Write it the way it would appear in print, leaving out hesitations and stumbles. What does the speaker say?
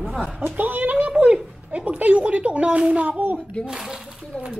At tangina nga, boy. Ay, pagtayo ko dito, unano na ako. Ba't ganun? Ba't kailangan?